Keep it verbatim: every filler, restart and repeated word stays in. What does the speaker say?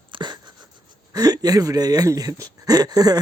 Gel buraya, gel gel.